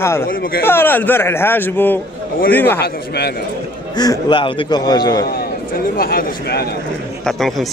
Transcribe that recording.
حاضر. راه البارح الحاجب. هو اللي ما حاضرش معنا. الله يحفظك أخويا جواد. اللي ما حاضرش معنا. عطاهم.